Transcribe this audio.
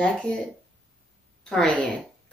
Jacket? Cardigan.